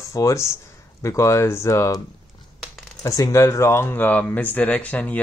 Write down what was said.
Force, because a single wrong misdirection here.